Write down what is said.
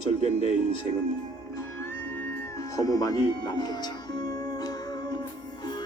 절된 내 인생은 허무만이 남긴 채.